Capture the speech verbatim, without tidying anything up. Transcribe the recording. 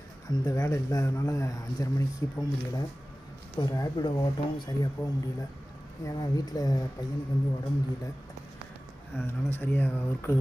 அந்த வேலை இல்லாதனால அஞ்சரை மணிக்கு போக முடியலை. இப்போ ரேபிடோ ஓட்டவும் சரியாக போக முடியல. ஏன்னா வீட்டில் பையனுக்கு வந்து உடம்பு முடியல. அதனால் சரியாக ஒர்க்கு.